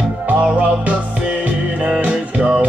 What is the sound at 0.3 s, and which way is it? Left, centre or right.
Music, right.